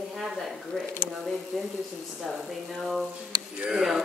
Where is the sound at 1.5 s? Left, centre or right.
Centre.